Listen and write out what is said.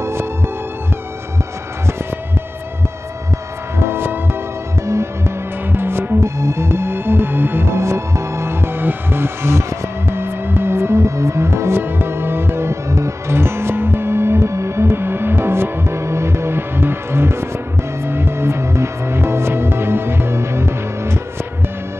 (no speech)